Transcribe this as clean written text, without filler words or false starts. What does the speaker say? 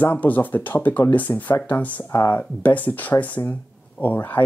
Examples of the topical disinfectants are bacitracin or